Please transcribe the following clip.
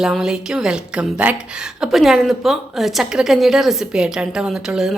അസ്സലാമു അലൈക്കും, welcome back. അപ്പോൾ ഞാനിന്നിപ്പോൾ ചക്കരക്കഞ്ഞിയുടെ റെസിപ്പി ആയിട്ടാണ് കേട്ടോ വന്നിട്ടുള്ളത്.